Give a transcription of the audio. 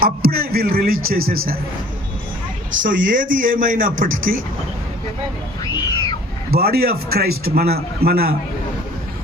అప్పుడే వీళ్ళు రిలీజ్ చేసేసారు. సో ఏది ఏమైనప్పటికీ బాడీ ఆఫ్ క్రైస్ట్ మన.